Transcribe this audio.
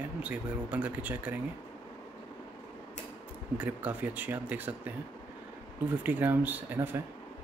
उसे एक बार ओपन करके चेक करेंगे। ग्रिप काफ़ी अच्छी है, आप देख सकते हैं। 250 ग्राम्स इनफ है।